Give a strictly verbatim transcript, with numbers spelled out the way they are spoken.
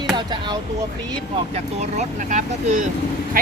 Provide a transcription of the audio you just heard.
ที่เราจะเอาตัวปี๊บออกจากตัวรถนะครับ ก็คือ